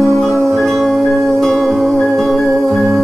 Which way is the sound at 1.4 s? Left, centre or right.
Centre.